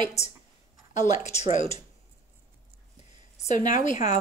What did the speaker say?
Electrode. So now we have